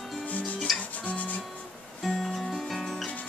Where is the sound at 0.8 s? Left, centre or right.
Left.